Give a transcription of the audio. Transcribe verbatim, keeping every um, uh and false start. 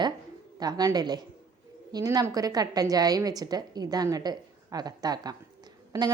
ഇതാ കണ്ടില്ലേ? ഇനി നമുക്കൊരു കട്ടൻ ചായയും വെച്ചിട്ട് ഇതങ്ങോട്ട് അകത്താക്കാം. അപ്പം നിങ്ങൾ.